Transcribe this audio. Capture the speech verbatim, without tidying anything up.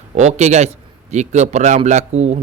Okey guys, jika perang berlaku.